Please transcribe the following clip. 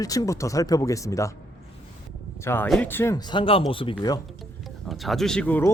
1층부터 살펴보겠습니다. 자, 1층 상가 모습이고요. 자주식으로.